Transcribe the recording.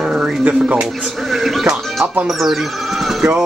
Very difficult. Come on, up on the birdie. Go.